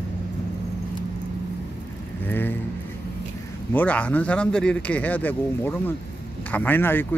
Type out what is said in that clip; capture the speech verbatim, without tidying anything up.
에이, 뭘 아는 사람들이 이렇게 해야 되고 모르면 가만히 나 있고.